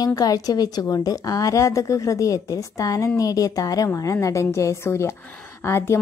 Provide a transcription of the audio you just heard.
കാഴ്ചവെച്ചുകൊണ്ട് ആരാധക ഹൃദയത്തിൽ സ്ഥാനം നേടിയ താരമാണ് നടൻ ജയസൂര്യ. ആദ്യ.